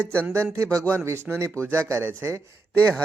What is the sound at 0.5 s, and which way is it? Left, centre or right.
Speech, right.